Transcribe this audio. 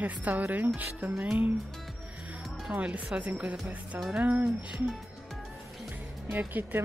Restaurante também. Então eles fazem coisa para restaurante. E aqui tem.